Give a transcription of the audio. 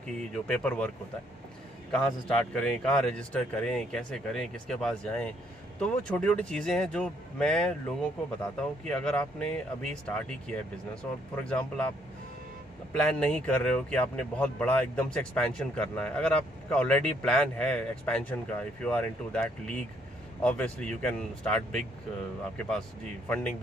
कि जो paper work होता है, कहाँ से स्टार्ट करें, कहाँ रजिस्टर करें, कैसे करें, किसके पास जाएं। तो वो छोटी छोटी चीज़ें हैं जो मैं लोगों को बताता हूँ कि अगर आपने अभी स्टार्ट ही किया है बिज़नेस और फॉर एग्जांपल आप प्लान नहीं कर रहे हो कि आपने बहुत बड़ा एकदम से एक्सपेंशन करना है, अगर आपका ऑलरेडी प्लान है एक्सपेंशन का, if you are into that league, obviously you can start big, आपके पास जी फंडिंग।